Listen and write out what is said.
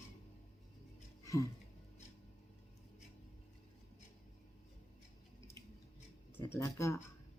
เสร็จแล้วก็